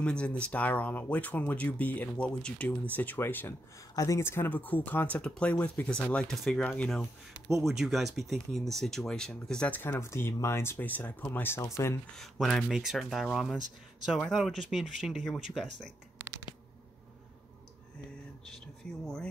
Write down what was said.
Humans in this diorama, which one would you be and what would you do in the situation? I think it's kind of a cool concept to play with because I like to figure out, you know, what would you guys be thinking in the situation, because that's kind of the mind space that I put myself in when I make certain dioramas. So I thought it would just be interesting to hear what you guys think. And just a few more.